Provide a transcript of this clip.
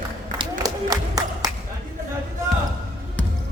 잘 뛴다, 잘 뛴다.